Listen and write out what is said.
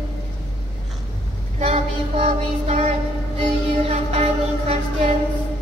Now before we start, do you have any questions?